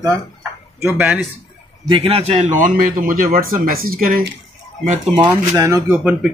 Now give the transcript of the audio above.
जो बहन इस देखना चाहें लॉन में तो मुझे व्हाट्सएप मैसेज करें, मैं तमाम डिज़ाइनों की ओपन पिक।